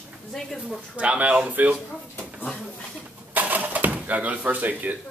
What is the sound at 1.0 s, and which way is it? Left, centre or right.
Speech, centre.